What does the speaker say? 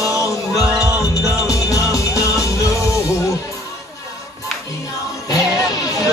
No, no, no, no, no.